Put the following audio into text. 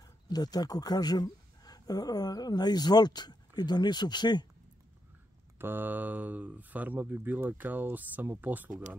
Da tako kažem, na izvolt i da nisu psi? Pa farma bi bila kao samoposluga.